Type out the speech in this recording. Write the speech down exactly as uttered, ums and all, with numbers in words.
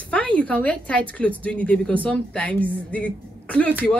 Fine, you can wear tight clothes during the day because sometimes the clothes you want.